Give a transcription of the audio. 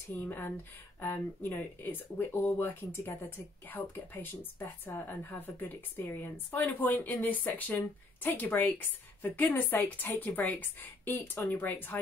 Team, and you know, we're all working together to help get patients better and have a good experience. Final point in this section, take your breaks. For goodness sake, take your breaks. Eat on your breaks.